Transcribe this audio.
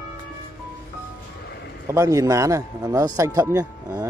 Các bác nhìn lá này, nó xanh thẫm nhá. Đấy.